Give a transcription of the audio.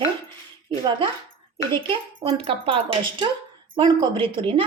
ಇವಾಗ ಇದಕ್ಕೆ ಒಂದು ಕಪ್ ಆಗುವಷ್ಟು ಒಣ ಕೊಬ್ಬರಿ ತುರಿನ.